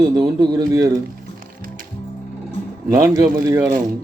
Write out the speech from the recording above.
அந்த 1 கொரிந்தியர் 4ஆம் அதிகாரம்.